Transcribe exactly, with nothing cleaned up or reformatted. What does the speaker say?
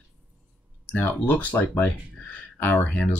Now it looks like my hour hand is